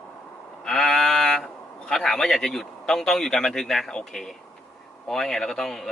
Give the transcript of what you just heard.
เขาถามว่าอยากจะหยุดต้องหยุดการบันทึกนะ โอเค เพราะว่าไงเราก็ต้อง